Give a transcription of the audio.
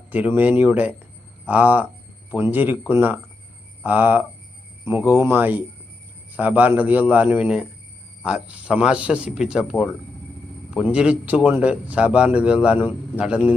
തിരുമേനിയുടെ ആ പുഞ്ചിരിക്കുന്ന ആ മുഖവുമായി സഅബാൻ റളിയല്ലാഹുവിനെ സമാശ്വസിപ്പിച്ചപ്പോൾ പുഞ്ചിരിച്ചുകൊണ്ട് സഅബാൻ റളിയല്ലാഹു നടന്നു.